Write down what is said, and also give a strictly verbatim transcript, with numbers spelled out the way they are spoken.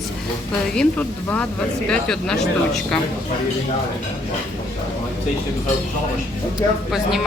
Він тут два двадцять п'ять одна штучка. Познімаю.